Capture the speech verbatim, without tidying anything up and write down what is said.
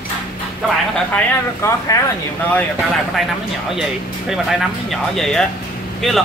Các bạn có thể thấy á, có khá là nhiều nơi người ta làm cái tay nắm nó nhỏ gì. Khi mà tay nắm nó nhỏ gì á, cái lực.